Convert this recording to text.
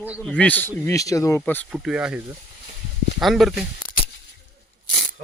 20च्या जवळपास फुटवे आहेत. आण बरं ते.